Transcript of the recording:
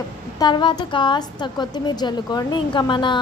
తర్వాత కాస్త కొత్తిమీర జల్లుకోండి. ఇంకా మన